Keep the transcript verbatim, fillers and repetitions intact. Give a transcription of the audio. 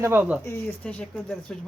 Zeynep abla? İyiyiz, teşekkür ederiz çocuğum.